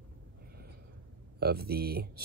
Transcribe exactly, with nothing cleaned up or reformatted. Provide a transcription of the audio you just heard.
of the